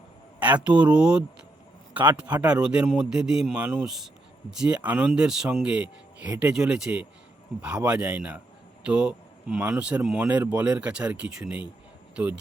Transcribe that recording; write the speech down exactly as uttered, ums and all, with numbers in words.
এত রোদ, কাঠফাটা রোদের মধ্যে দিয়ে মানুষ যে আনন্দের সঙ্গে হেঁটে চলেছে ভাবা যায় না। তো মানুষের মনের বলের কাছে আর কিছু নেই। তো।